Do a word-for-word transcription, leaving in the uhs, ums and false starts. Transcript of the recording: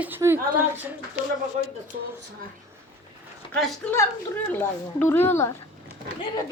Büyük. Al al şunu dolaba koy da soğusun. Kaçtılar mı, duruyorlar mı? Duruyorlar. Nerede?